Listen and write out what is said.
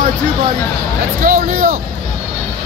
Too, buddy. Let's go, Leo.